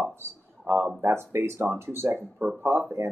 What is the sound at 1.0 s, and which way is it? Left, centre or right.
Speech, right.